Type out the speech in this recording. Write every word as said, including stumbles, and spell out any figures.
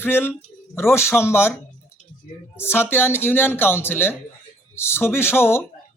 April রোজ সোমবার Chhatian union কাউন্সিলে ছবিসহ।